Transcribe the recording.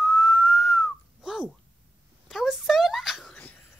Whoa, that was so loud.